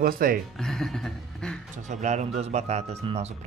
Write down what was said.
Gostei. Só sobraram duas batatas no nosso prato.